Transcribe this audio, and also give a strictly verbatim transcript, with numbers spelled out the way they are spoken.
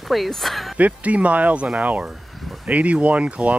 Please. fifty miles an hour, or eighty-one kilometers.